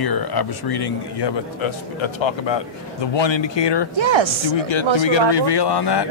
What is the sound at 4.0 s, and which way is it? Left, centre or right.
Speech, right.